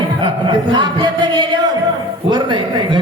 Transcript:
आपल्या तर गेल्यावर. वर नाही.